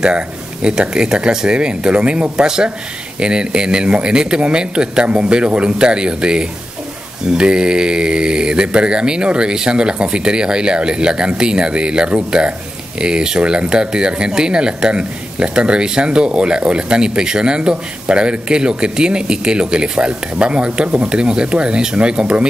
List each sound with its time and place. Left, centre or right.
0.7 s speech: centre